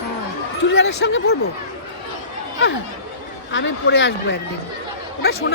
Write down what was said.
চুড়িদারের সঙ্গে পরবো? আমি পরে আসবো একদিন। ওটা সোনা।